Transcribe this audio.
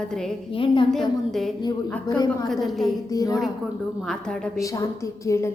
ಏನ್ ಹಿಂದೆ ಮುಂದೆ ನೀವು ಇಬ್ಬರೇ ಅಕ್ಕಪಕ್ಕದಲ್ಲಿ ಮಾತಾಡ್ತಾ ಇದ್ದೀರಾ? ನೋಡಿಕೊಂಡು ಮಾತಾಡಬೇಕು. ಶಾಂತಿ ಕೇಳಲಿ.